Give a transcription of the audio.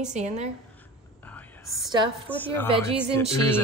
You see in there? Oh, yeah. Stuffed with your veggies and cheese.